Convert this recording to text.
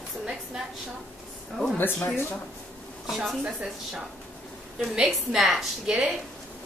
Some mixed match socks. Oh, mismatched socks. Socks, that says shop. They're mixed matched, get it?